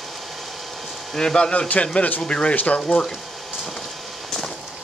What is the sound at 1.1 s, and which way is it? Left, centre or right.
Speech, centre.